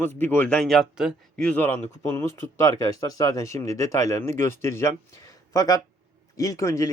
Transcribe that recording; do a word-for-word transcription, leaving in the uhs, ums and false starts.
Bir golden yattı. yüz oranlı kuponumuz tuttu arkadaşlar. Zaten şimdi detaylarını göstereceğim. Fakat ilk öncelikle